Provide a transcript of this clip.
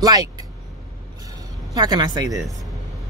Like, how can I say this?